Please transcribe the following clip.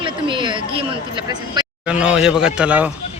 तुम्ही घे म्हणून तिथला प्रसाद. मित्रांनो, हे बघा तलाव.